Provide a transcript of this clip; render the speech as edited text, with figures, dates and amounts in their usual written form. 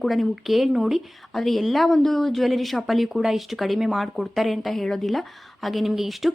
ಕೂಡ ನೀವು ಕೇಳಿ ನೋಡಿ. ಆದರೆ ಎಲ್ಲ ಒಂದು ಜ್ಯುವೆಲರಿ ಶಾಪಲ್ಲಿ ಕೂಡ ಇಷ್ಟು ಕಡಿಮೆ ಮಾಡಿಕೊಡ್ತಾರೆ ಅಂತ ಹೇಳೋದಿಲ್ಲ. ಹಾಗೆ ನಿಮಗೆ ಇಷ್ಟು.